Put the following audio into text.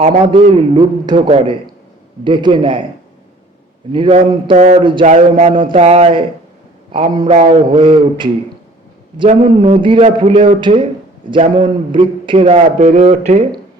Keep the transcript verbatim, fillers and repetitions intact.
আমাদের লুব্ধ করে, ডেকে নেয়। নিরন্তর জায়মানতায় আমরাও হয়ে উঠি, যেমন নদীরা ফুলে ওঠে, যেমন বৃক্ষেরা বেড়ে ওঠে।